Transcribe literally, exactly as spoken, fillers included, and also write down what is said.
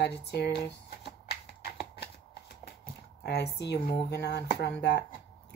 Sagittarius. And I see you moving on from that.